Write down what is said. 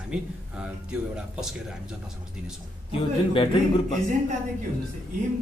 हामी त्यो एउटा पस्केर हामी जनतासमक्ष दिनेछौँ। त्यो जुन भेटरेन ग्रुपमा एजेन्डा चाहिँ के हो, जस्तै एम?